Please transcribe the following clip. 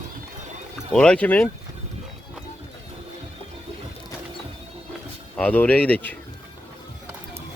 Oray kimin? Hadi oraya gidelim.